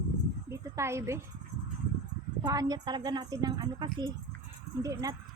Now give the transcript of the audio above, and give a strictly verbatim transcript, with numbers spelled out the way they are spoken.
Dito tayo, be. Kuhaan niya talaga natin ng ano kasi hindi na.